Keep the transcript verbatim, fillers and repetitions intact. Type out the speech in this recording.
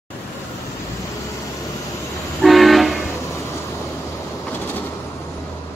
(no speech)